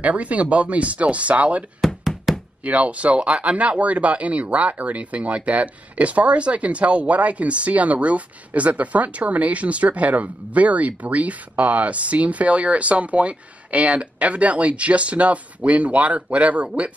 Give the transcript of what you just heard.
Everything above me is still solid. You know, so I'm not worried about any rot or anything like that. As far as I can tell, what I can see on the roof is that the front termination strip had a very brief seam failure at some point, and evidently just enough wind, water, whatever, whipped